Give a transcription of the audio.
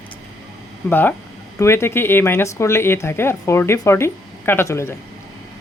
বা 2a থেকে এ minus করলে এ থাকে, আর 4d 4d কাটা চলে যায়।